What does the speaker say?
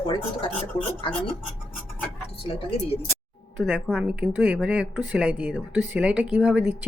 পরে কিন্তু কাটিংটা করবো, আগামী সেলাইটাকে দিয়ে দিই। তো দেখো আমি কিন্তু এবারে একটু সেলাই দিয়ে দেবো। তো সেলাইটা কীভাবে দিচ্ছি?